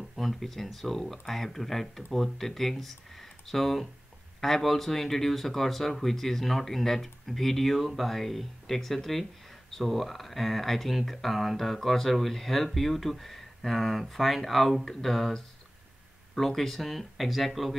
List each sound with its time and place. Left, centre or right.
0.1 s speech: centre